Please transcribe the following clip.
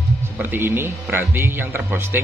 Seperti ini, berarti yang terboosting.